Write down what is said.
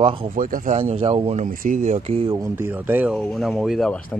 Abajo fue que hace años ya hubo un homicidio aquí, hubo un tiroteo, hubo una movida bastante.